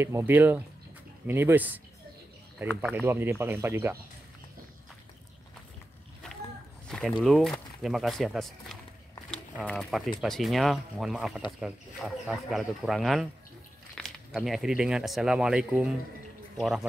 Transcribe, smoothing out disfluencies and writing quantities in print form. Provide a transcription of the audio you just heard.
Mobil minibus dari 4x2 menjadi 4x4 juga. Sekian dulu, terima kasih atas partisipasinya. Mohon maaf atas segala kekurangan. Kami akhiri dengan assalamualaikum warahmatullahi.